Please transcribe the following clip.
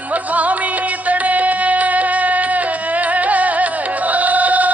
స్వామి ఇతడే.